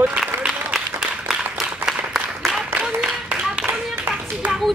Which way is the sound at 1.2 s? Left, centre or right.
Centre.